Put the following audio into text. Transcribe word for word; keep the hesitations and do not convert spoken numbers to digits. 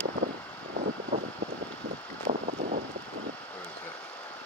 Where is it?